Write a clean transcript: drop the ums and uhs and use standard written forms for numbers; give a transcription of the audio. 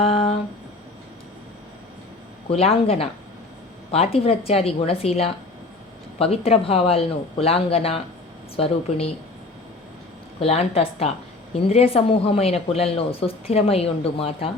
కులాంగన పాతివ్రత్యాది గుణశీల పవిత్ర భావాలను కులాంగన స్వరూపిణి. కులాంతస్థ ఇంద్రియ సమూహమైన కులంలో సుస్థిరమయ్యుండు మాత.